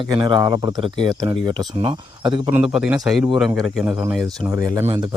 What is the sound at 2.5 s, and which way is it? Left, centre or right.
A man's voice, centre.